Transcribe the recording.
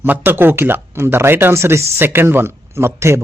Matta Kokila. The right answer is second one, Matteba.